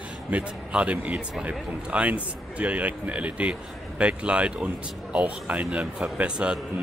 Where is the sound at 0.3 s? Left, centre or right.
Right.